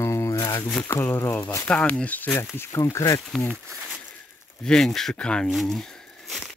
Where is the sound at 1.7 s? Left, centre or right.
Left.